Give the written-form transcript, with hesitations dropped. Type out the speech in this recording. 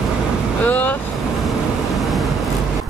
Ugh.